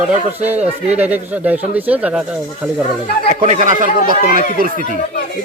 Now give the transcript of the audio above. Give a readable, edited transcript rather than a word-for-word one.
Order করছে, SP direction দিছে জায়গা খালি করবার লাগে। এখন এখানে আসার পর বর্তমানে কি পরিস্থিতি?